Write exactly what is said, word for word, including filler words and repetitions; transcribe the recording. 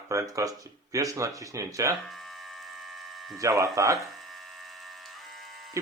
Prędkości. Pierwsze naciśnięcie działa tak. I